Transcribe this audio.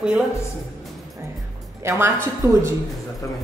Sim. É uma atitude. Exatamente.